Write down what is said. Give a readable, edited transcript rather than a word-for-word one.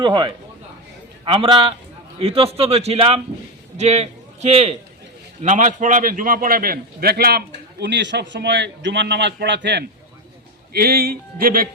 হয়। আমরা ইতস্তত ছিলাম যে কে নামাজ পড়াবেন, জুমা পড়াবেন। দেখলাম উনি সব সময় জুমার নামাজ পড়াতেন। এই যে ব্যক্তি।